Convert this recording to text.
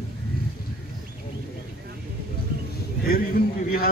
Here even we have.